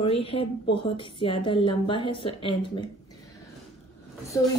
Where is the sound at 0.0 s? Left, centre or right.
Centre.